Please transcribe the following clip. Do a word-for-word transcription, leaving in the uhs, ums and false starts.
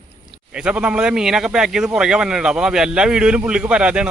Guys, അപ്പോൾ നമ്മളത് മീനൊക്കെ പാക്ക് ചെയ്ത് പുറകെ വന്നിട്ടുണ്ട്. അപ്പോൾ എല്ലാ വീഡിയോയിലും പുള്ളിക്ക് പരാതിയാണ്.